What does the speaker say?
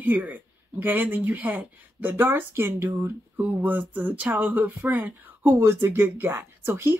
Hear it. Okay, and then you had the dark-skinned dude who was the childhood friend who was the good guy. So he